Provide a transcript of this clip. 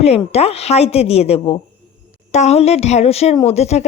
ফ্লেমটা হাইতে দিয়ে দেব, তাহলে ঢ্যাঁড়সের মধ্যে থাকা